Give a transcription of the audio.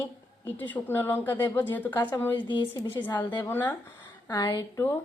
একটু শুকনো লঙ্কা দেবো, যেহেতু কাঁচামরিচ দিয়েছি বেশি ঝাল দেব না। আর একটু